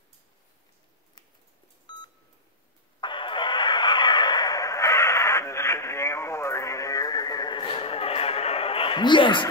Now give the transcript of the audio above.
Mr. Gamble, are you here? Yes!